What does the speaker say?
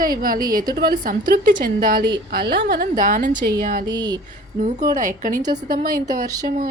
ఇవ్వాలి, ఎదుటి వాళ్ళు సంతృప్తి చెందాలి, అలా మనం దానం చెయ్యాలి. నువ్వు కూడా ఎక్కడి నుంచి వస్తుందమ్మా ఇంత వర్షము?